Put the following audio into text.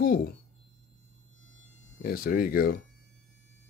Cool. Yeah, so there you go.